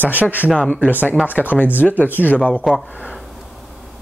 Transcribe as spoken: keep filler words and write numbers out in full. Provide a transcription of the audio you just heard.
Sachant que je suis né le cinq mars quatre-vingt-dix-huit, là-dessus, je devais avoir quoi?